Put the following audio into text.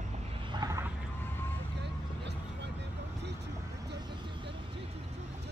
Okay? That's what the white man don't teach you. They don't teach you the truth. They tell